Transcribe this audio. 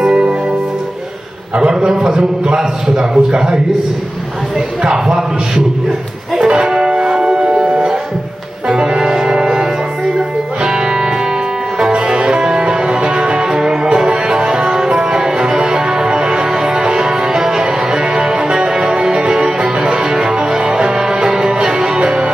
Agora nós vamos fazer um clássico da música raiz, Cavalo Enxuto.